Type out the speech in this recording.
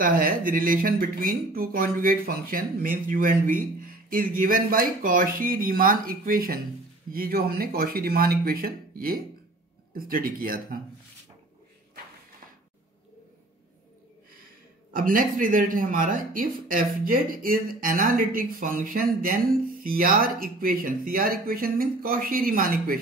है the relation between two conjugate function means u and v is given by Cauchy Riemann equation. ये जो हमने Cauchy Riemann equation ये study किया था। अब next result है हमारा, if f z is analytic function then CR equation, CR equation means Cauchy Riemann equation.